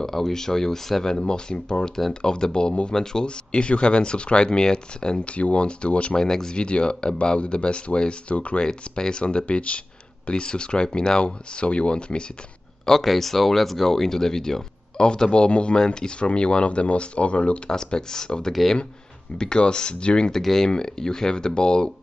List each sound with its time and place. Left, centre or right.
0.0 s speech: centre
1.1 s speech: left
6.1 s speech: centre; by 8.6 s left
8.6 s speech: centre
12.8 s speech: centre; by 17.6 s left
17.6 s speech: centre
18.5 s speech: centre
19.3 s speech: left
20.2 s speech: centre